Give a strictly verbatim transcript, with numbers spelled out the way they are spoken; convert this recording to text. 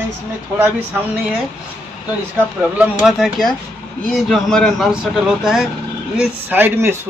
इसमें थोड़ा भी साउंड नहीं है। तो इसका प्रॉब्लम हुआ था क्या, ये जो हमारा नल शटल होता है ये साइड में।